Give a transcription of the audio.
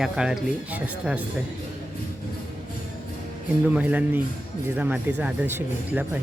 या काळातली शस्त्रास्त्र आहे. हिंदू महिलांनी जिजामातेचा आदर्श घेतला पाहिजे.